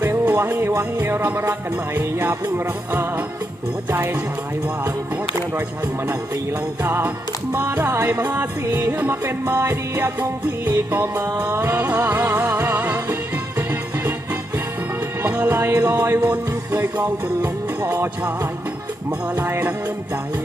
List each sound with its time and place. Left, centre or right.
0.0 s music: right
6.8 s music: right
15.3 s music: right
19.4 s music: right